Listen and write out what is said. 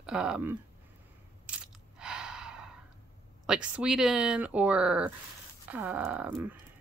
Sweden or